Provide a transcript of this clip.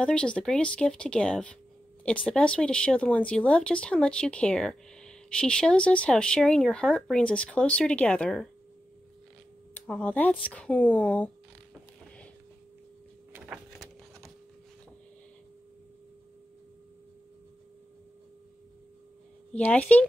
Others is the greatest gift to give. It's the best way to show the ones you love just how much you care. She shows us how sharing your heart brings us closer together. Oh, that's cool. Yeah, I think